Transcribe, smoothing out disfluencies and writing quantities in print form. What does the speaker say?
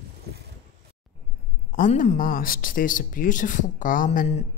On the mast, there's a beautiful Garmin